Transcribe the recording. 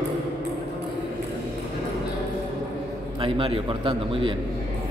Ahí Mario cortando, muy bien.